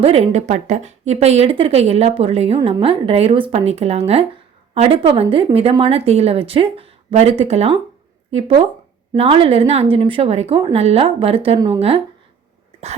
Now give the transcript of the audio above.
2 பட்டை. இப்போ எடுத்திருக்க எல்லா பொருளையும் நம்ம ட்ரை ரோஸ்ட் பண்ணிக்கலாங்க. அடுப்பை வந்து மிதமான தீயில வச்சு வறுத்துக்கலாம். இப்போது 4லேருந்து 5 நிமிஷம் வரைக்கும் நல்லா வறுத்தரணுங்க.